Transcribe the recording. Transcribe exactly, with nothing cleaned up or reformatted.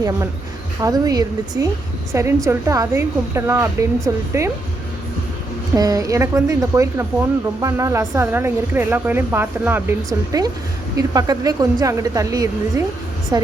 அம்மன் அதுவும் இருந்துச்சு. சரின்னு சொல்லிட்டு அதையும் கும்பிட்டலாம் அப்படின்னு சொல்லிட்டு எனக்கு வந்து இந்த கோயிலுக்கு நான் போகணுன்னு ரொம்ப நாள் ஆசை. அதனால் இங்கே இருக்கிற எல்லா கோயிலையும் பார்த்துடலாம் அப்படின்னு சொல்லிட்டு இது பக்கத்துலேயே கொஞ்சம் அங்கிட்டு தள்ளி இருந்துச்சு. சரி.